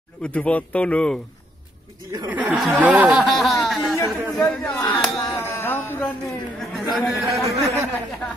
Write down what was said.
Udah foto lho. Video. Video. Iya, sebenarnya. Ngampurane.